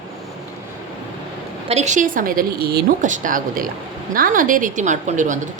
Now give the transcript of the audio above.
ಪರೀಕ್ಷೆಯ ಸಮಯದಲ್ಲಿ ಏನೂ ಕಷ್ಟ ಆಗೋದಿಲ್ಲ. ನಾನು ಅದೇ ರೀತಿ ಮಾಡ್ಕೊಂಡಿರುವಂಥದ್ದು.